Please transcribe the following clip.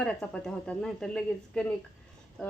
बऱ्याच चपात्या होतात, नाही तर लगेच कणिक.